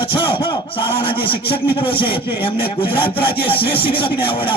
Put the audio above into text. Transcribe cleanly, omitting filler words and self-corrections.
6 શાળાના જે શિક્ષક મિત્રો છે એમને ગુજરાત રાજ્ય શ્રેષ્ઠ શિક્ષકને એવોર્ડ.